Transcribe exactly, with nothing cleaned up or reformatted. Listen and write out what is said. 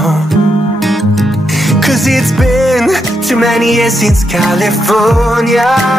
'Cause it's been too many years since California.